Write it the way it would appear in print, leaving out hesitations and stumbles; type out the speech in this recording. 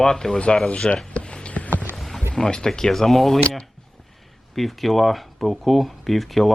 Ось зараз вже ось таке замовлення. Пів кіла пилку, пів кіла.